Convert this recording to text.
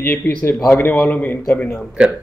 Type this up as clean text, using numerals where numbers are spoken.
BJP से भागने वालों में इनका भी नाम।